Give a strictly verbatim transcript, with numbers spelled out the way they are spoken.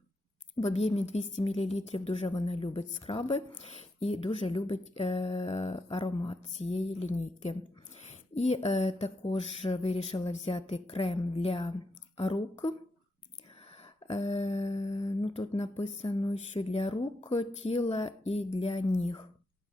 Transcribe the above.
В об'ємі двісті мілілітрів. Дуже вона любить скраби і дуже любить е, аромат цієї лінійки. І е, також вирішила взяти крем для рук. Е, ну, тут написано, що для рук, тіла і для ніг.